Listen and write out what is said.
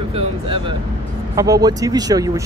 Films ever. How about what TV show you wish